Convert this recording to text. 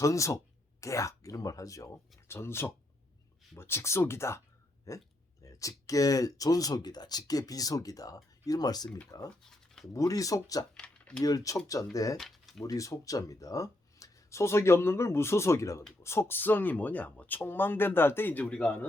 전속, 계약 이런 말 하죠. 전속, 뭐 직속이다, 예? 직계 존속이다, 직계 비속이다 이런 말 씁니다. 무리속자, 이열척자인데 무리속자입니다. 소속이 없는 걸 무소속이라고 하고, 속성이 뭐냐, 뭐 촉망된다 할 때 이제 우리가 아는.